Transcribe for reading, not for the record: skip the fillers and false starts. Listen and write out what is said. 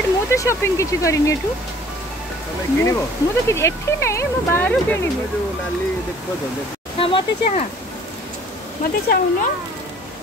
ମୁଁ ତ ସପିଂ କିଛି କରିନି ଏଠୁ। ତମେ କିଣିବ? ମୁଁ ତ କିଛି ଏଠି ନାହିଁ, ମୁଁ ବାହାରୁ କିଣିବି। ଯୋଉ ନାଲି ଦେଖ ତ। ହଁ, ମତେ ଚାହା, ମତେ ଚାହୁଁନ।